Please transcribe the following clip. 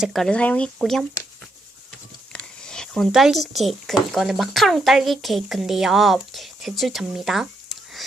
색깔을 사용했고요. 이건 딸기 케이크, 이거는 마카롱 딸기 케이크인데요. 제 출처입니다.